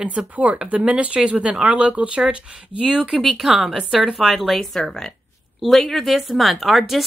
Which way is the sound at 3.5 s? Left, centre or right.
Centre.